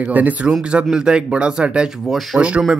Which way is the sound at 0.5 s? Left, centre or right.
Right.